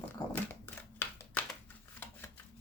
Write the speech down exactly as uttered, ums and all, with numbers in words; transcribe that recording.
Bakalım.